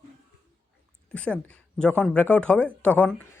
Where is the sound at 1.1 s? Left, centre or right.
Centre.